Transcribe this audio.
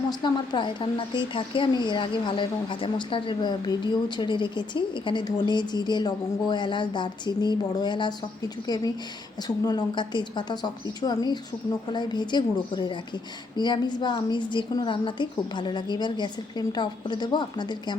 মশলা আমার প্রায় রান্নাতেই থাকে। আমি এর আগে ভালো এবং ভাজা মশলার ভিডিও ছেড়ে রেখেছি। এখানে ধনে, জিরে, লবঙ্গ, এলাচ, দারচিনি, বড় এলাচ সব কিছুকে আমি শুকনো লঙ্কা, তেজপাতা সব কিছু আমি শুকনো খোলায় ভেজে গুঁড়ো করে রাখি। নিরামিষ বা আমিষ যে কোনো রান্নাতেই খুব ভালো লাগে। এবার গ্যাসের ফ্লেমটা অফ করে দেবো। আপনাদের কেমন